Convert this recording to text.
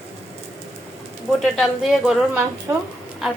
বুটের ডাল দিয়ে গরুর মাংস আর।